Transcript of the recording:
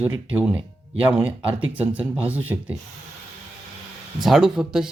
तिजोरीत ठेवू नये, यामुळे आर्थिक चणचण भासू शकते. झाडू फक्त.